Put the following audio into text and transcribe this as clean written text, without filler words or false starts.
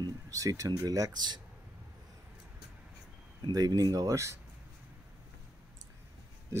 Sit and relax in the evening hours. This